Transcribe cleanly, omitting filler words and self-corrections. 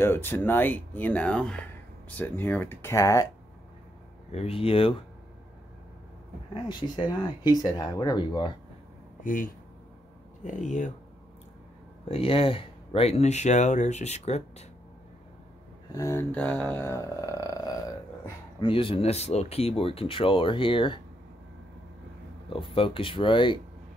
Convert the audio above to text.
So tonight, you know, sitting here with the cat. There's you. Hey, she said hi. He said hi, whatever you are. He. Yeah, you. But yeah, writing the show, there's a script. And I'm using this little keyboard controller here. Little Focusrite.